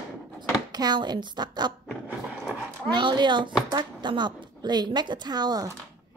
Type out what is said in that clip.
Count and stack up. No, Leo, stack them up. Please make a tower.